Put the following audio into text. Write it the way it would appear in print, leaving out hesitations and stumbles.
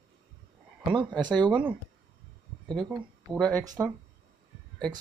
है ना, ऐसा ही होगा ना। ये देखो पूरा x था, x।